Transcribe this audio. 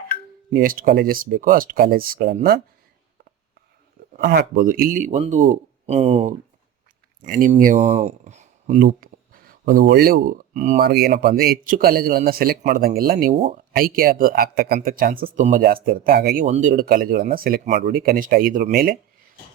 ನೀವು ಎಷ್ಟು ಕಾಲೇಜಸ್ ಬೇಕೋ ಅಷ್ಟು ಕಾಲೇಜಸ್ಗಳನ್ನು ಹಾಕ್ಬೋದು. ಇಲ್ಲಿ ಒಂದು ನಿಮಗೆ ಒಂದು ಒಳ್ಳೆಯ ಮಾರ್ಗ ಏನಪ್ಪ ಅಂದರೆ, ಹೆಚ್ಚು ಕಾಲೇಜುಗಳನ್ನು ಸೆಲೆಕ್ಟ್ ಮಾಡ್ದಂಗೆಲ್ಲ ನೀವು ಆಯ್ಕೆ ಆಗ್ತಕ್ಕಂಥ ಚಾನ್ಸಸ್ ತುಂಬ ಜಾಸ್ತಿ ಇರುತ್ತೆ. ಹಾಗಾಗಿ ಒಂದು ಎರಡು ಕಾಲೇಜುಗಳನ್ನು ಸೆಲೆಕ್ಟ್ ಮಾಡಿಬಿಡಿ, ಕನಿಷ್ಠ 5ರ ಮೇಲೆ.